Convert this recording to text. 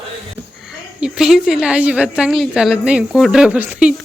ही pencil अजिबात चांगली चालत नाही, खोड रबर.